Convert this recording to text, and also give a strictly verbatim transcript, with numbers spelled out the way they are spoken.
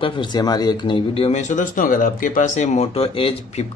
फिर से हमारी एक नई वीडियो में। सो दोस्तों, अगर आपके पास है Moto Edge fifty.